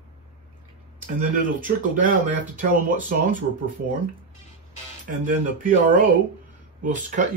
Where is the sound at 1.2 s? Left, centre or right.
Right.